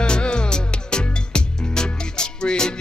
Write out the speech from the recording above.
It's spread.